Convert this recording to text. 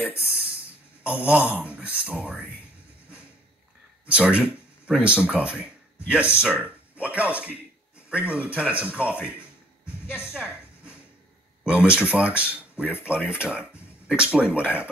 It's a long story. Sergeant, bring us some coffee. Yes, sir. Wakowski, bring the lieutenant some coffee. Yes, sir. Well, Mr. Fox, we have plenty of time. Explain what happened.